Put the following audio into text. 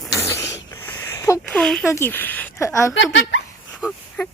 폭풍 흡입. 흡입.